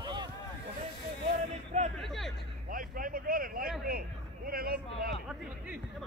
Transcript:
Vlajko, ajmo gore, Vlajko! Guraj loptu, mali.